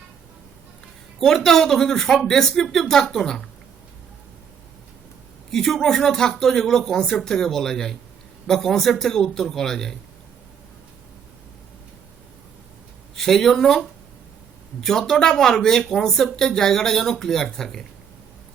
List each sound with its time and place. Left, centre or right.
1.2 s speech: centre
5.5 s speech: centre
13.1 s speech: centre